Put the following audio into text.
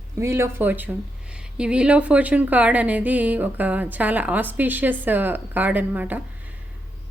Wheel of fortune. ఈ wheel of fortune card అనేది ఒక చాలా ఆస్పీషియస్ కార్డ్ అనమాట.